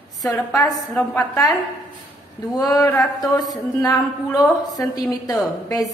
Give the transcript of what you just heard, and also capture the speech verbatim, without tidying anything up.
Selepas rompatan dua ratus enam puluh sentimeter. Beza.